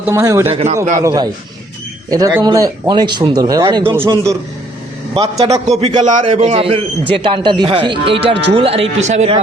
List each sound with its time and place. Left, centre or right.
0.0 s speech: centre
0.5 s a man's voice: right
0.8 s speech: centre
5.6 s a man's voice: right